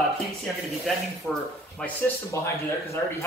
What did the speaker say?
PVC I'm going to be bending for my system behind you there, because I already have.